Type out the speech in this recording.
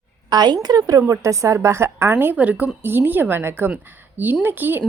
ஐங்கர புரோமோட்டர் சார்பாக அனைவருக்கும் இனிய வணக்கம். இன்னைக்கு